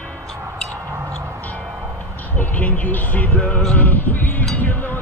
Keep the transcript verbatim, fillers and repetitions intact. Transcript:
Oh, can you see the vision?